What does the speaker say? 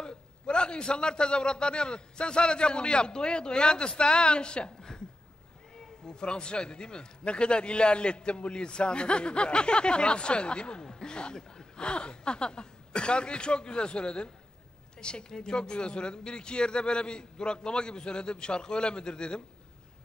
Bırak insanlar tezahüratlarını yapsın. Sen sadece bunu Sen onları yap. doya doya You understand? yaşa. Bu Fransızcaydı değil mi? Ne kadar ilerlettim bu lisanını İbrahim. Fransızcaydı değil mi bu? Şarkıyı çok güzel söyledin. Teşekkür ediyorum. Çok güzel söyledin. Bir iki yerde böyle bir duraklama gibi söyledim. Şarkı öyle midir dedim.